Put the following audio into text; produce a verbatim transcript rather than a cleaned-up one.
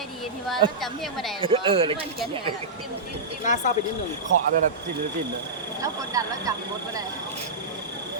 ดีที่ว่าเราจำเพลงมาได้ เออ มันเขียนให้แล้วจิ้มจิ้มจิ้ม น่าเศร้าไปนิดนึง ขออะไรนะจินจินนะ แล้วกดดันแล้วจำบทมาได้